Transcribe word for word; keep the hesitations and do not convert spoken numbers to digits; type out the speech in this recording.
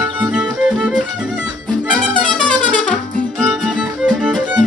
(no speech)